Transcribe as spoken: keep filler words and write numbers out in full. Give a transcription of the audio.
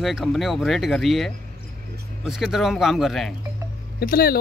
Company operate कर रही है, उसके तरफ हम काम कर रहे हैं। कितने लोग?